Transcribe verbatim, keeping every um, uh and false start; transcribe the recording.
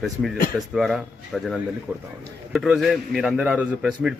Press meet press ద్వారా ప్రజలందరినీ కోరుతా ఉన్నాం. మొదటి రోజే మీరందరూ ఆ రోజు ప్రెస్ మీట్.